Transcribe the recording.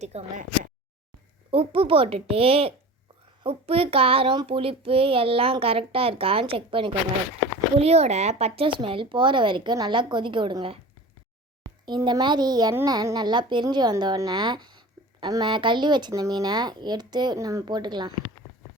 ஊற்றிக்கோங்க. உப்பு போட்டுட்டு உப்பு, காரம், புளிப்பு எல்லாம் கரெக்டாக இருக்கான்னு செக் பண்ணிக்கோங்க. புளியோட பச்சை ஸ்மெல் போகிற வரைக்கும் நல்லா கொதிக்க விடுங்க. இந்த மாதிரி எண்ணெய் நல்லா பிரிஞ்சு வந்தோடனே நம்ம கழுவி வச்சிருந்த மீனை எடுத்து நம்ம போட்டுக்கலாம்.